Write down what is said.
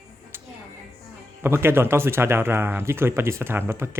วัดพระแก้วดอนเต้าสุชาดาราม ที่เคยประดิษฐานวัดพระแก